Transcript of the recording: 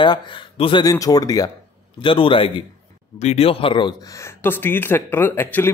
दूसरे दिन छोड़ दिया, जरूर आएगी वीडियो हर रोज। तो steel sector actually.